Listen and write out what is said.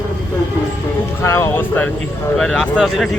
খুব খারাপ অবস্থা আর কি। এবার রাস্তা যতটা ঠিক।